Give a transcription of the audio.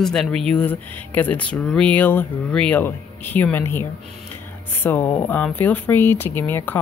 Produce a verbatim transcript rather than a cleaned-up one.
And reused, because it's real, real human hair. So um, feel free to give me a call.